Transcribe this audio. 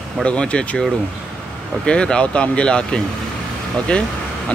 मडगांवचें चेडूं. ओके, रावता आमगेले आकें. ओके.